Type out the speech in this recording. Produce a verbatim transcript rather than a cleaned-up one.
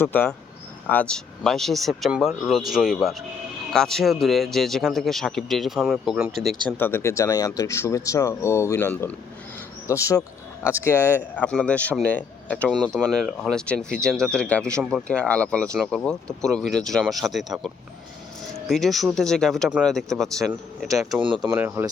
শ্রোতা, আজ বাইশে সেপ্টেম্বর রোজ রবিবার। কাছে ও দূরে যে যেখান থেকে সাকিব ডেয়ারি ফার্মের প্রোগ্রামটি দেখছেন তাদেরকে জানাই আন্তরিক শুভেচ্ছা ও অভিনন্দন। দর্শক, আজকে আপনাদের সামনে একটা উন্নত মানের হলস্টেইন ফ্রিজিয়ান জাতের গাভী সম্পর্কে আলাপ আলোচনা করব। তো পুরো ভিডিও জুড়ে আমার সাথেই থাকুন। ভিডিও শুরুতে যে গাভীটা আপনারা দেখতে পাচ্ছেন এটা একটা উন্নত মানের।